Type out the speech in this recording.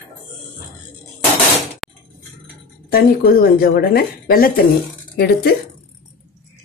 தண்ணி கொதி வந்த உடனே வெள்ளை தண்ணி எடுத்து.